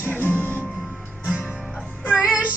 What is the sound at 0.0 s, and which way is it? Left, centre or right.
Music, left.